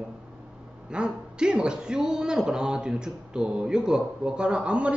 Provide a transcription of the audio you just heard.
テーマが必要なのかなっていうのちょっとよくわからん、あんまり。